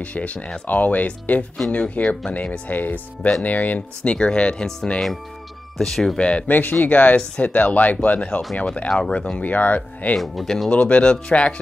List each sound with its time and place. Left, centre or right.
0.0 s speech: left
5.8 s speech: centre
6.1 s speech: left
6.5 s speech: left; by 9.4 s centre
9.4 s speech: left
10.1 s speech: centre
10.7 s speech: left